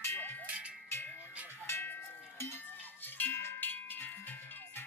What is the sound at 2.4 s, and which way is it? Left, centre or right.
Cowbell, left.